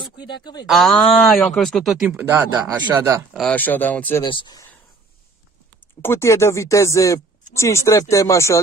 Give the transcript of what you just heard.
Dacă vrei. A, eu am crezut că tot timpul. Da, da, așa da, așa da, am înțeles. Cutie de viteze, 5 trepte, mașallah.